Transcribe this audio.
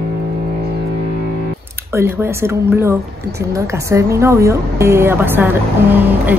Hoy les voy a hacer un vlog yendo a casa de mi novio a pasar el